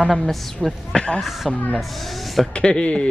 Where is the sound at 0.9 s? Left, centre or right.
Left.